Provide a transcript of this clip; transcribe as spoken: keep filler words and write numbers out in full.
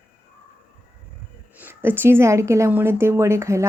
तर चीज ॲड केल्यामुळे ते वडे खायला.